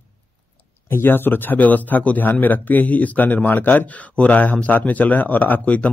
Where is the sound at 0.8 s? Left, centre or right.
Left.